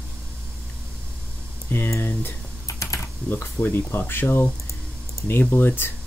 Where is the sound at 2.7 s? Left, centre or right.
Left.